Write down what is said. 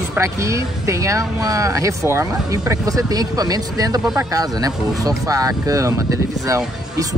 Para que tenha uma reforma e para que você tenha equipamentos dentro da própria casa, né? Por sofá, cama, televisão. Isso.